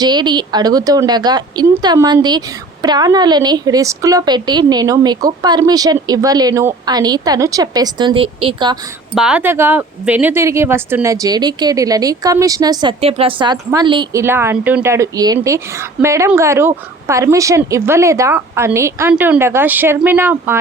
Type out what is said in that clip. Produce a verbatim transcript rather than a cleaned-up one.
JD అడుగుతూ ఉండగా, ఇంతమంది ప్రాణాలని రిస్క్లో పెట్టి నేను మీకు పర్మిషన్ ఇవ్వలేను అని తను చెప్పేస్తుంది. ఇక బాధగా వెనుదిరిగి వస్తున్న జేడీకేడీలని కమిషనర్ సత్యప్రసాద్ మళ్ళీ ఇలా అంటుంటాడు, ఏంటి మేడం గారు పర్మిషన్ ఇవ్వలేదా అని అంటుండగా షర్మిల.